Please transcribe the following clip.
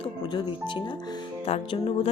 তো পুজো দিচ্ছি না, তার জন্য বোধহয়।